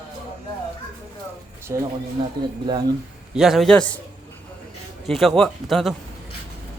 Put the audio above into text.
So, yan, kunin natin at bilangin. Yes, sabi Jas. Chika kuha. Ito na to.